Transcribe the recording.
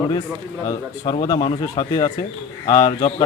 কংগ্রেস সর্বদা মানুষের সাথে আছে। আর জব।